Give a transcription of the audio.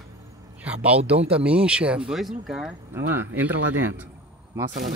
Ah, baldão também, chefe. Em dois lugares. Olha lá, entra lá dentro. Mostra lá.